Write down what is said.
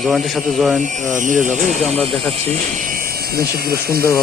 জয়েন্টের সাথে জয়েন্ট মিলে যাবে। এই যে আমরা দেখাচ্ছি সিলিং শিটগুলো সুন্দরভাবে।